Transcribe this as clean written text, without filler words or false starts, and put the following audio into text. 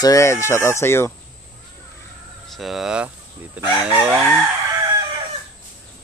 Sir Ed, shout out sa iyo. So, dito na yung